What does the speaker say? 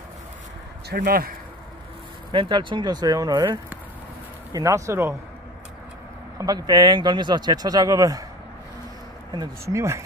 철마 멘탈 충전소에 오늘 이 낫으로 한 바퀴 뺑 돌면서 제초 작업을 했는데 숨이 막혀.